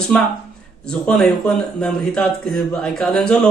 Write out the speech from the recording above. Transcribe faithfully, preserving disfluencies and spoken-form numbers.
ምስማዕ ዝኾነ ይኹን መምርሂታት ክህብ ኣይከኣለን ዘሎ።